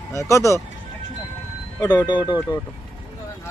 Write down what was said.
কত? ওটো ওটো ওটো ওটো ওটো।